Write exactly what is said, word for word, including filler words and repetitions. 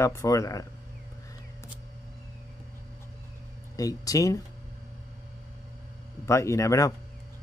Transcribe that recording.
Up for that. eighteen. But you never know.